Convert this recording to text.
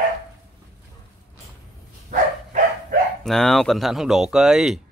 Nào, cẩn thận không đổ cây.